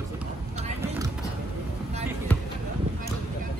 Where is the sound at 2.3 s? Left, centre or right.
Centre.